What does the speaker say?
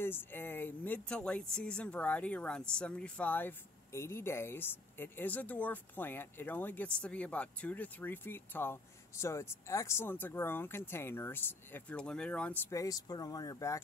Is a mid to late season variety, around 75, 80 days. It is a dwarf plant. It only gets to be about 2 to 3 feet tall, so it's excellent to grow in containers. If you're limited on space, put them on your back.